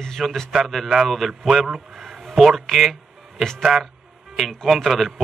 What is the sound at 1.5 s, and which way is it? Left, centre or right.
Speech, centre.